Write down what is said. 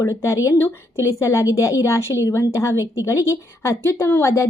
ಕೊಳ್ಳುತ್ತಾರೆ ಎಂದು ತಿಳಿಸಲಾಗಿದೆ. ಈ ರಾಶಿಯಲ್ಲಿರುವಂತಹ ವ್ಯಕ್ತಿಗಳಿಗೆ ಅತ್ಯುತ್ತಮವಾದ.